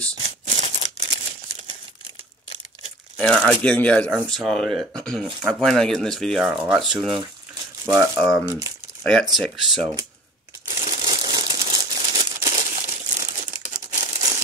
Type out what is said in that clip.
And again, guys, I'm sorry. I plan on getting this video out a lot sooner, but I got sick, so.